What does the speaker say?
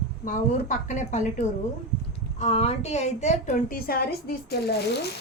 మా ఊరు పక్కనే పల్లెటూరు. ఆ ఆంటీ అయితే 20 శారీస్ తీసుకెళ్లారు.